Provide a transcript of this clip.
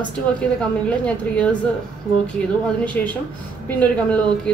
First work ചെയ്ത കമ്പനിയിൽ ഞാൻ 3 ഇയേഴ്സ് വർക്ക് ചെയ്തു. അതിനുശേഷം പിന്നെ ഒരു കമ്പനിയിൽ വർക്ക് ചെയ്തു.